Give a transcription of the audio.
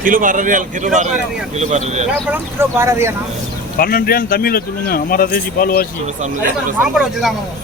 Kilo 12 riyal, kilo 12 riyal, kilo 12 riyal. பழம் kilo 12 Riyana? 12 ரியால் தமிழில் சொல்லுங்க. அமரா தேசி பால்வாசி. மாம்பழம் வச்சிருக்காங்க.